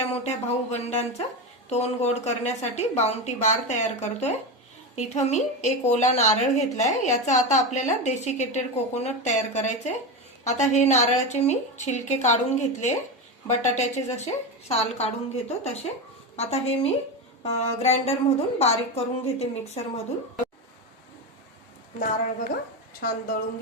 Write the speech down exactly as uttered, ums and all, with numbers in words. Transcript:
मोठ्या भाऊ बंडांचं तोंड गोड करण्यासाठी बाउंटी बार तयार करतोय. इथं मी एक ओला नारळ घेतलाय. याचा आता आपल्याला डेसिकेटेड कोकोनट तयार करायचे. आता हे नारळाचे मी छिलके काढून घेतले, बटाट्याचे जसे साल काढून घेतो तसे. आता हे मी ग्राइंडरमधून बारीक करून घेते, मिक्सरमधून. नारळ बघा, छान दळून.